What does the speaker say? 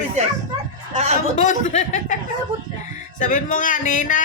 Ambot. Sabihin mo nga, Nina.